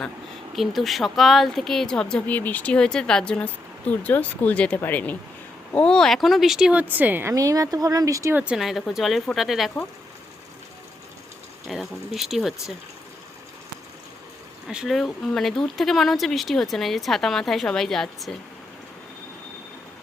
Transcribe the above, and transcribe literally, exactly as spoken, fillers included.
কিন্তু সকাল থেকে ঝপঝপিয়ে বৃষ্টি হয়েছে, তার জন্য তুর্য স্কুল যেতে পারেনি। ও এখনও বৃষ্টি হচ্ছে, আমি এইমাত্র ভাবলাম বৃষ্টি হচ্ছে না। এই দেখো জলের ফোঁটাতে দেখো, এই দেখো বৃষ্টি হচ্ছে। আসলে মানে দূর থেকে মনে হচ্ছে বৃষ্টি হচ্ছে না, এই যে ছাতা মাথায় সবাই যাচ্ছে।